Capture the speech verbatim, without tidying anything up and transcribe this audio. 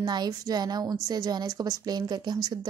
Knife जो है ना उनसे जो है ना इसको बस प्लेन करके हम इसको।